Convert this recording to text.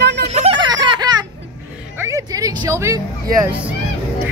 Are you dating Shelby? Yes.